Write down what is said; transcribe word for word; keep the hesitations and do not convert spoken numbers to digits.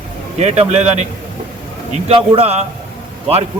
చేయటం లేదని, ఇంకా కూడా వారి.